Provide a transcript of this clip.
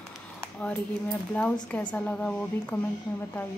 और ये मेरा ब्लाउज़ कैसा लगा वो भी कमेंट में बताइए।